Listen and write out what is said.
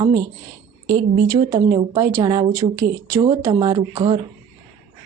અમે એક બીજો તમને ઉપાય જણાવું છું કે જો તમારું ઘર.